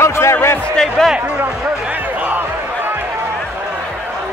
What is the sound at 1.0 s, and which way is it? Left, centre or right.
Speech, centre.